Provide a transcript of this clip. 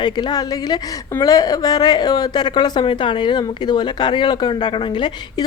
കഴിക്കില്ല. അല്ലെങ്കിൽ നമ്മൾ വേറെ തിരക്കുള്ള സമയത്താണെങ്കിലും നമുക്കിതുപോലെ കറികളൊക്കെ ഉണ്ടാക്കണമെങ്കിൽ ഇത്.